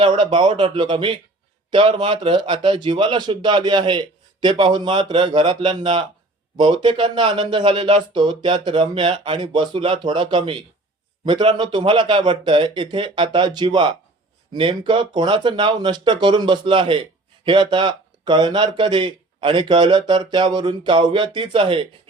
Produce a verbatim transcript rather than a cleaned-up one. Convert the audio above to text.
एवढा बावट वाटलो का मी? त्यावर मात्र आता जीवाला शुद्ध आली आहे. ते पाहून मात्र घरातल्यांना बहुतेकांना आनंद झालेला असतो, त्यात रम्या आणि वसूला थोडा कमी. मित्रांनो, तुम्हाला काय वाटतंय, इथे आता जीवा नेमकं कोणाचं नाव नष्ट करून बसलं आहे हे आता कळणार कधी? आणि कळलं तर त्यावरून काव्या तीच आहे.